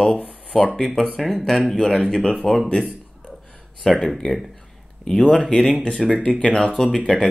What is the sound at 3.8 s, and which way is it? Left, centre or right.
Speech, centre.